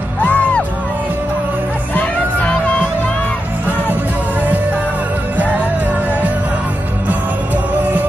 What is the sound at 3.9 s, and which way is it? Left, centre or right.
Music, right.